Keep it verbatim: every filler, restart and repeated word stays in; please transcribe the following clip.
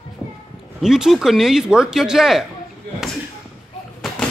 You too, Cornelius. Work your jab.